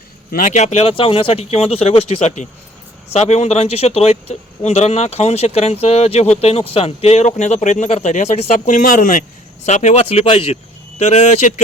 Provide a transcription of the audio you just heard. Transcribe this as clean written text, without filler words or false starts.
ना की आपल्याला चावण्यासाठी किंवा दुसऱ्या गोष्टीसाठी. साप हे उंदरांचे शत्रू आहेत. उंदरांना खाऊन शेतकऱ्यांचं जे होतंय नुकसान ते रोखण्याचा प्रयत्न करतात. यासाठी साप कोणी मारू नये, साप हे वाचले पाहिजेत. तर शेतकरी.